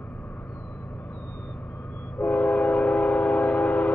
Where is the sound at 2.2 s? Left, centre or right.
Left.